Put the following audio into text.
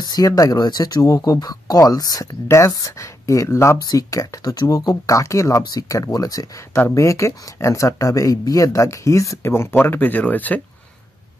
C এর দাগে রয়েছে Chubukov calls dash a love sick cat. তো চুবুকভ কাকে লাভ সিক ক্যাট বলেছে? তার মেয়েকে। অ্যান্সারটা হবে এই বি এর দাগ, হিজ. এবং পরের পেজে রয়েছে।